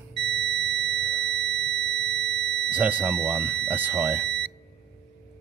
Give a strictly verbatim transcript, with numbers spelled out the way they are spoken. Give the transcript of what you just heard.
So someone, that's high.